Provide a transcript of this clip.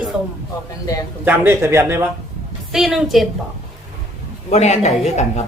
ส้ม ออกแดง จำเลขทะเบียนได้ปะ 417บอก บ่แน่ใจคือกันครับ